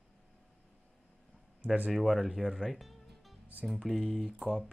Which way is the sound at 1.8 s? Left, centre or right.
Centre.